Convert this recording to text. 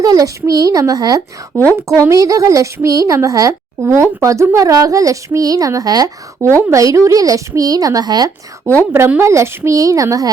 லட்சுமியை நமக. ஓம் கோமேதக லட்சுமியை நமக. ஓம் பதுமராக லட்சுமியை நமக. ஓம் வைடூரிய லட்சுமியை நமக. ஓம் பிரம்ம லட்சுமியை நமக.